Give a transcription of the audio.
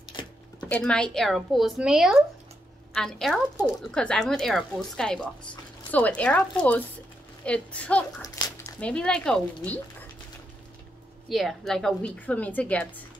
In my Aeropost mail and Aeropost, because I'm with Aeropost Skybox. So with Aeropost, it took maybe like a week. Yeah, like a week for me to get.